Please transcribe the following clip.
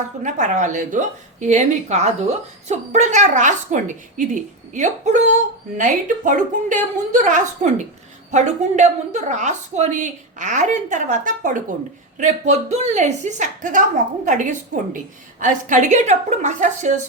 రాసుకున్నా పర్వాలేదు, ఏమీ కాదు. శుభ్రంగా రాసుకోండి. ఇది ఎప్పుడు నైట్ పడుకుండే ముందు రాసుకోండి. పడుకుండే ముందు రాసుకొని ఆరిన తర్వాత పడుకోండి. రేపు పొద్దున్న లేచి చక్కగా ముఖం కడిగేసుకోండి. అది కడిగేటప్పుడు మసాజ్.